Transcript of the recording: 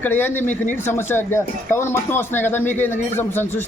ఇక్కడ ఏంది మీకు నీటి సమస్య? టౌన్ మొత్తం వస్తున్నాయి కదా, మీకు ఏంది నీటి సమస్య అని చూస్తే.